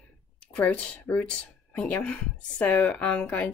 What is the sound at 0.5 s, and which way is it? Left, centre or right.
Speech, centre.